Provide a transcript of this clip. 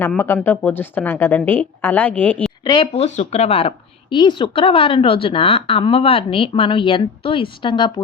నమ్మకంతో పూజిస్తున్నాం కదండి. అలాగే రేపు శుక్రవారం. ఈ శుక్రవారం రోజున అమ్మవారిని మనం ఎంతో ఇష్టంగా.